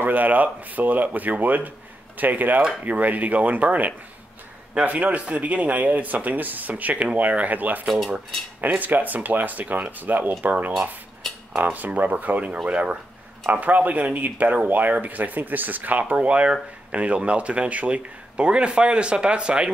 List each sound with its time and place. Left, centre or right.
0.0 s speech: right
11.5 s speech: right
12.6 s speech: right
13.5 s speech: right